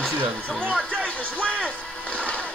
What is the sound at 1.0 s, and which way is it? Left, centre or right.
Music, left.